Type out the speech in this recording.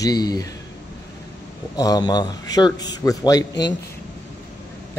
Shirts with white ink.